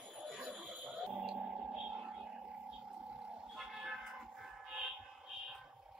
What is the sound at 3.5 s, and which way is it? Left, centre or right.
Music, centre.